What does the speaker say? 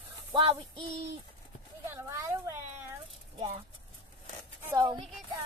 While we eat. We gotta ride around. Yeah. So we get done.